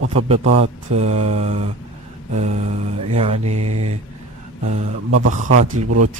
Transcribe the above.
مثبطات يعني مضخات البروتين.